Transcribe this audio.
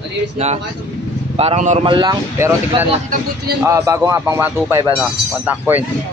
Na parang normal lang, pero tignan. Bago nga pang 125 ano, contact point.